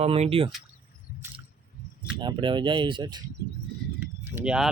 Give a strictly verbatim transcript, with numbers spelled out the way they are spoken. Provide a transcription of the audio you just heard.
માંડ્યું. આપણે હવે જઈએ શેઠ. આ.